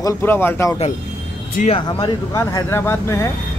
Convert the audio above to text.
Mughalpura Walta hotel. जी हाँ, हमारी दुकान हैदराबाद में है।